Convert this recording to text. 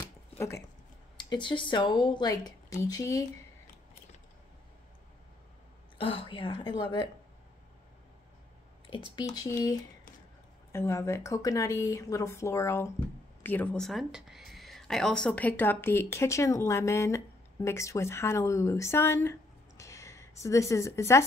Okay. It's just so like beachy. Oh yeah, I love it. It's beachy. I love it. Coconutty, little floral, beautiful scent. I also picked up the Kitchen Lemon mixed with Honolulu Sun. So this is